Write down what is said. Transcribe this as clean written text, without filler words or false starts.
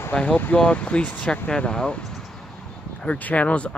I hope you all please check that out. Her channel's